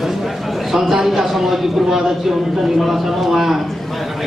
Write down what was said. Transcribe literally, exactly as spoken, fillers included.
सञ्चारिका समूहकी पूर्व अध्यक्ष हुनुहुन्छ निर्मला शर्मा, उहाँ।